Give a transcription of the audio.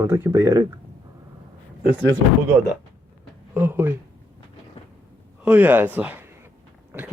Mam taki bajerek? Jest niezła pogoda. O chuj. O Jezu. Tak.